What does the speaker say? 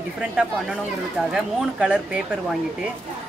டிஃப்ரெண்ட்டாக பண்ணணுங்கிறதுக்காக 3 colour paper வாங்கிட்டு.